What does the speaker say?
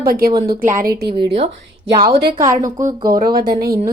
ಬಗ್ಗೆ ಒಂದು clarity video. ಯಾವುದೇ ಕಾರಣಕ್ಕೂ ಗೌರವಧನ ಇನ್ನೂ.